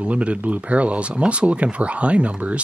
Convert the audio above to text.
Limited blue parallels. I'm also looking for high numbers.